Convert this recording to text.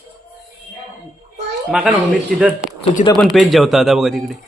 माका नको मिरची तर. सुचिता पण पेज जेवता आता बघा तिकडे.